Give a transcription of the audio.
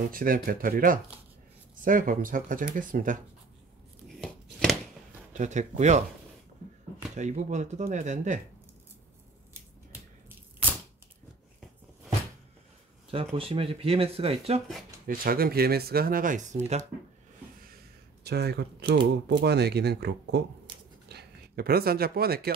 방치된 배터리라 셀 검사까지 하겠습니다. 자, 됐고요. 자, 이 부분을 뜯어내야 되는데, 자, 보시면 이제 BMS가 있죠? 작은 BMS가 하나가 있습니다. 자, 이것도 뽑아내기는 그렇고, 밸런스 한 장 뽑아낼게요.